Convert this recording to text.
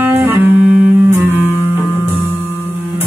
(no speech)